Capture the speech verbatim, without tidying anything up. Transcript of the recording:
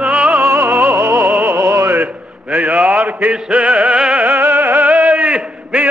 Meyar kisei.